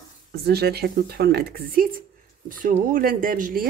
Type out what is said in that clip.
الزنجلان حيت مطحون مع داك الزيت بسهولة اندمج ليا.